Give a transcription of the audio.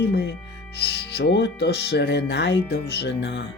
Що то ширина й довжина.